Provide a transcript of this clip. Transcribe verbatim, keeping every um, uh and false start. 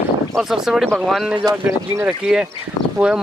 और सबसे बड़ी भगवान ने जो गणेश जी ने रखी है वो है।